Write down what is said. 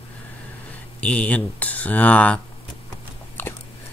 And,